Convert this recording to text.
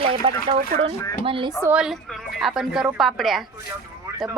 बटाटा उकडून म्हणली सोल, आपण करू पापड्या. तर.